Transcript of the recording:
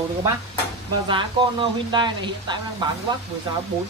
Các bác. Và giá con Hyundai này hiện tại đang bán các bác với giá 4.